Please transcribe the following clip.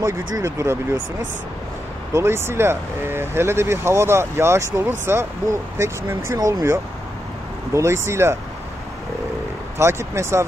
Gücüyle durabiliyorsunuz. Dolayısıyla hele de bir havada yağışlı olursa bu pek mümkün olmuyor. Dolayısıyla takip mesafesi